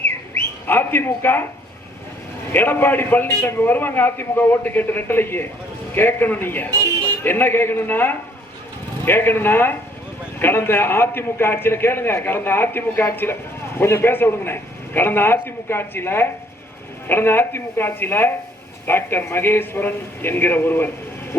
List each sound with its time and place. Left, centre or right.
0.7 s speech: left
2.5 s a man's voice: left